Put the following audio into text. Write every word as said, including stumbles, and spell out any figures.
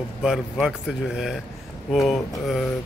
बर वक्त जो है वो।